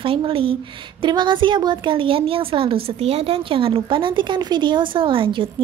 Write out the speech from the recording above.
Family. Terima kasih ya buat kalian yang selalu setia dan jangan lupa nantikan video selanjutnya.